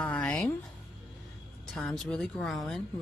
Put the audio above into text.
Thyme's really growing.